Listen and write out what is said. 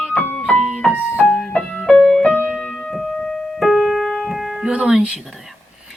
도, 시, 라, 솔, 미, 도, 레 요런 식으로요.